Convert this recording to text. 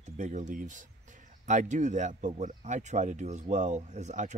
The bigger leaves. I do that, but what I try to do as well is I try